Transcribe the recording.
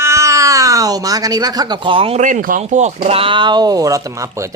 าวมากันอีกแล้วครับกับของเล่นของพวกเรา เราจะมาเปิด